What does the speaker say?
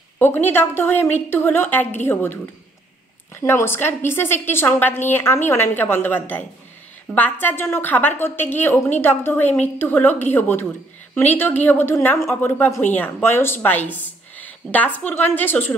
অগ্নিদগ্ধ হয়ে মৃত্যু হলো এক গৃহবধূর। নমস্কার, বিশেষ একটি সংবাদ নিয়ে আমি অনামিকা বন্দ্যোপাধ্যায়। বাচ্চার জন্য খাবার করতে গিয়ে অগ্নিদগ্ধ হয়ে মৃত্যু হলো গৃহবধূর। মৃত গৃহবধূর নাম অপরূপা ভূঁইয়া, বয়স 22, দাসপুরগঞ্জে শ্বশুর।